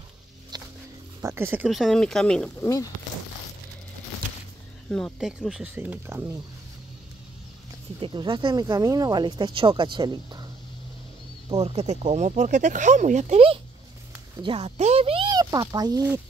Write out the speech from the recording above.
Para que se cruzan en mi camino. Mira. No te cruces en mi camino. Si te cruzaste en mi camino, valiste choca, Chelito. Porque te como, porque te como. Ya te vi. Ya te vi, papayito.